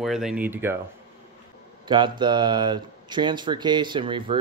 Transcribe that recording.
Where they need to go. Got the transfer case and reverse.